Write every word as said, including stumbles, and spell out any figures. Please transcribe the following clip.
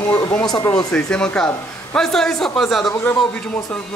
Eu vou mostrar pra vocês, sem mancada. Mas então é isso, rapaziada. Eu vou gravar o vídeo mostrando.